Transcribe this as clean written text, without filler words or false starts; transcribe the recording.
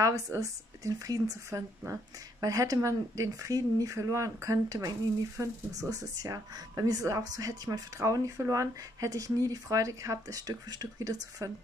Glaube, es ist, den Frieden zu finden. Ne? Weil hätte man den Frieden nie verloren, könnte man ihn nie finden. So ist es ja. Bei mir ist es auch so, hätte ich mein Vertrauen nie verloren, hätte ich nie die Freude gehabt, es Stück für Stück wiederzufinden.